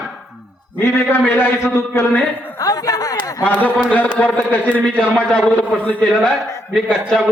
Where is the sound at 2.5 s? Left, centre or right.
Left.